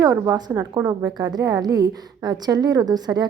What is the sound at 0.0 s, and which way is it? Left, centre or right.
A woman's voice, centre.